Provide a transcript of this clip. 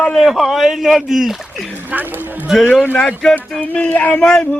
জলে হয় নদী, যেও না কো তুমি আমায়।